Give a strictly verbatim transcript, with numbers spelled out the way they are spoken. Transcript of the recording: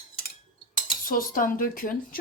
Sostan dökün.